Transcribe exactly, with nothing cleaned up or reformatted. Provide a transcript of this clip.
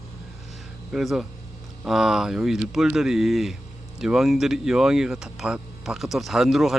그래서 아, 여기 일벌들이 여왕들이 여왕이 다 바, 바깥으로 다른 데로 갈.